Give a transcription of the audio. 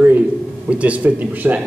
With this 50%